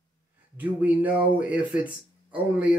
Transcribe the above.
Do we know if it's only